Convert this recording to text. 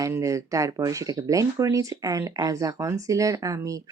And তারপরে সেটাকে blend করে নিয়েছি। And as a concealer আমি